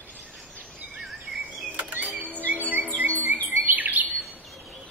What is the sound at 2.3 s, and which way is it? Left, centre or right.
Cricket, right.